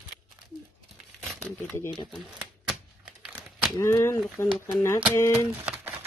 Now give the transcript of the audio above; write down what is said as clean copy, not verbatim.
Kita dyan pa. Yan, buksan-buksan natin.